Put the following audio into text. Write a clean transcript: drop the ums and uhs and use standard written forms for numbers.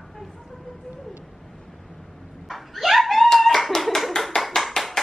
Ils sont trop petits.